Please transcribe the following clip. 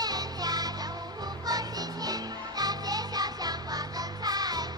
家家户户过新年，大街小巷挂灯彩。